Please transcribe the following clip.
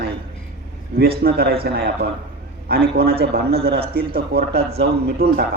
नाही, व्यसन करायचे नाही आपण. आणि कोणाच्या भांडणं जर असतील तर कोर्टात जाऊन मिटून टाका.